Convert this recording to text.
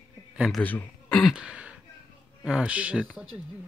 And visual. Ah, shit.